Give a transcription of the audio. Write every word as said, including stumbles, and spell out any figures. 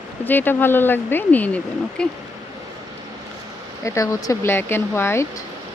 যেটা ভালো লাগবে নিয়ে নেবেন। ওকে, এটা হচ্ছে black and white.